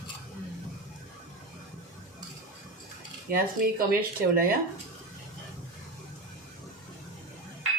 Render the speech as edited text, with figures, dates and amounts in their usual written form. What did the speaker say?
Gas मी कमीच ठेवला या.